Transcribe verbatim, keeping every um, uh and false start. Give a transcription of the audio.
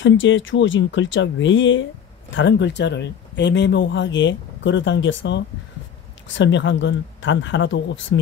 현재 주어진 글자 외에 다른 글자를 애매모호하게 끌어당겨서 설명한 건 단 하나도 없습니다.